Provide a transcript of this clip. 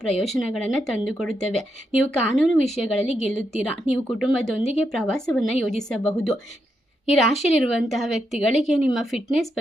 ಪ್ರಯೋಜನಗಳನ್ನು ತಂದುಕೊಡುತ್ತವೆ. ನೀವು ಕಾನೂನು ವಿಷಯಗಳಲ್ಲಿ ಗೆಲ್ಲುತ್ತೀರಾ. ನೀವು ಕುಟುಂಬದೊಂದಿಗೆ ಪ್ರವಾಸವನ್ನು ಯೋಜಿಸಬಹುದು. ಈ ರಾಶಿಯಲ್ಲಿರುವಂತಹ ವ್ಯಕ್ತಿಗಳಿಗೆ ನಿಮ್ಮ ಫಿಟ್ನೆಸ್.